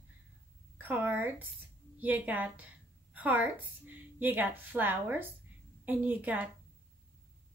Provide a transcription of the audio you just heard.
Cards, you got hearts, you got flowers, and you got